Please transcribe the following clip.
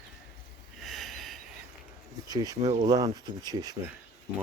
Bu çeşme olağanüstü bir çeşme.